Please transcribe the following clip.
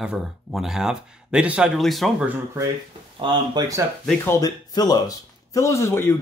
Ever want to have. They decided to release their own version of Crave, but except they called it Fillows. Fillows is what you